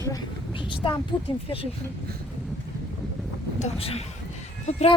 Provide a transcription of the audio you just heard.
Przeczytałam Putin w pierwszej chwili. Dobrze. Po prawej.